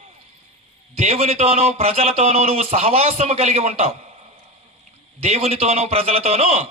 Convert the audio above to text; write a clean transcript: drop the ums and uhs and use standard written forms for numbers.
దేవునితోనూ ప్రజలతోనూ నువ్వు సహవాసము కలిగి ఉంటావు. దేవునితోనూ ప్రజలతోనూ.